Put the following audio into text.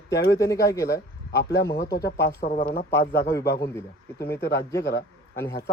त्यावेळी त्यांनी काय केलंय, आपल्या महत्त्वाच्या 5 सरदारांना 5 जागा विभागून दिल्या की तुम्ही इथे राज्य करा आणि ह्याचा.